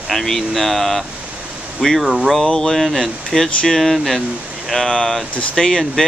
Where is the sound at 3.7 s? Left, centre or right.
Centre.